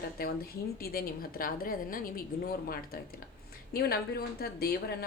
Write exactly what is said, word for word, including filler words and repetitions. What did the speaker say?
ಒಂದು ಹಿಂಟ್ ಇದೆ ನಿಮ್ಮ ಹತ್ರ, ಆದರೆ ಅದನ್ನು ನೀವು ಇಗ್ನೋರ್ ಮಾಡ್ತಾ ಇದ್ದೀರ. ನೀವು ನಂಬಿರುವಂಥ ದೇವರನ್ನು.